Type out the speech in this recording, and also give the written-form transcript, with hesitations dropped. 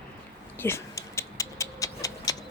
Gir.